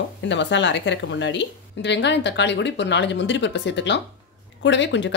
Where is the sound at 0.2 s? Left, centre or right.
Left.